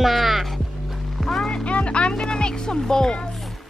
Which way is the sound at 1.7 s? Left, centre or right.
Left.